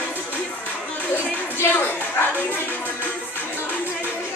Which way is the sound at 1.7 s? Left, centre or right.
Left.